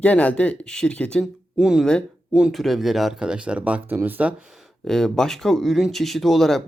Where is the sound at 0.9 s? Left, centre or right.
Left.